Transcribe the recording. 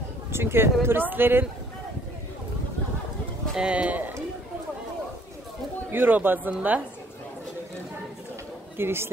Çünkü turistlerin euro bazında girişleri.